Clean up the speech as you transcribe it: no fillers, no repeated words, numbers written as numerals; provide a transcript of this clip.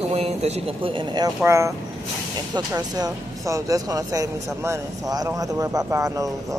Wings that she can put in the air fryer and cook herself. So that's going to save me some money. So I don't have to worry about buying those.